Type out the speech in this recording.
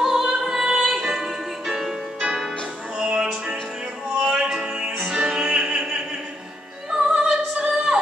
Rei. Ci dirai di sì. Ma.